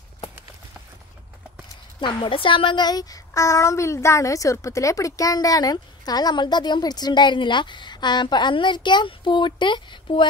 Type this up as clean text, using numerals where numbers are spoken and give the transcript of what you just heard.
നമ്മുടെ ചാമ്പങ്കായ് നല്ലോണം വലുതാണ്, ചെറുപ്പത്തിലേ പിടിക്കാണ്ടാണ്. അത് നമ്മളത് അധികം പിടിച്ചിട്ടുണ്ടായിരുന്നില്ല. അന്നൊരിക്കൽ പൂവിട്ട് പൂവ്.